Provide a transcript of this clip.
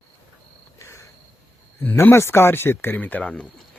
नमस्कार शेतकरी मित्रांनो.